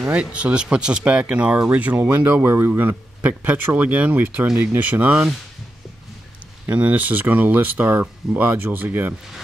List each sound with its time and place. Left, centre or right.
0.0 s speech: centre
2.0 s speech: right
3.3 s speech: right
6.6 s speech: right